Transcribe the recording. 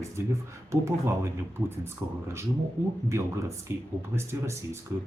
Підрозділів по поваленню путінського режиму у Білгородській області Російської.